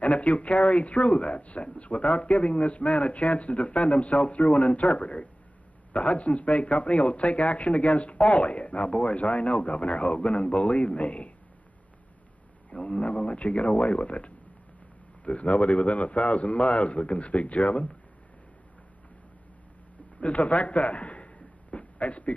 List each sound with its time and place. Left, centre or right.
0.0 s speech: left
12.6 s speech: left
20.2 s a man's voice: left
21.7 s a sound: left